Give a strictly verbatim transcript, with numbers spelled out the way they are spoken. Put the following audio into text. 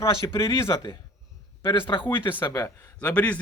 Краще прирізати, перестрахуйте себе, заберіть.